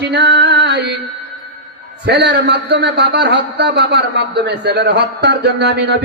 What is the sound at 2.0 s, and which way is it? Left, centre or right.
A man's voice, right.